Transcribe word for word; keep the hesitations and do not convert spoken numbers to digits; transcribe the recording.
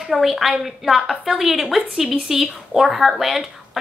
I'm not affiliated with C B C or Heartland.